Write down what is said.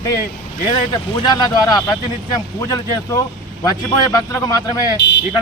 ఏదైతే పూజల ద్వారా ప్రతినిత్యం పూజలు చేస్తూ వచ్చిపోయే భక్తులకు మాత్రమే ఇక్కడ.